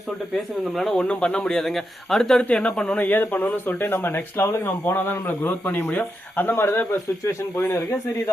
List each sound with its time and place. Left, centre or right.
0.3 s speech: centre
1.0 s speech: centre
2.5 s speech: centre
3.0 s speech: left